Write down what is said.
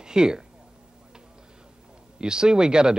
Here. You see, we get a